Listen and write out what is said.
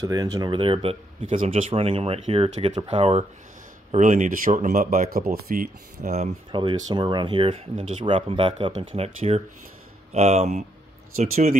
To the engine over there, but because I'm just running them right here to get their power, I really need to shorten them up by a couple of feet, probably somewhere around here, and then just wrap them back up and connect here. So two of